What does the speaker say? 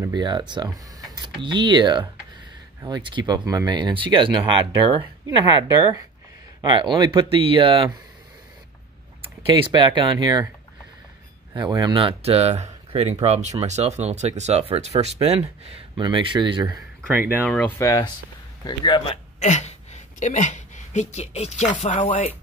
To be at, so yeah. I like to keep up with my maintenance. You guys know how I do. You know how I do. All right, well, let me put the case back on here. That way I'm not creating problems for myself. And then we'll take this out for its first spin. I'm going to make sure these are cranked down real fast. I'm going to grab my... Jimmy, it's so far away.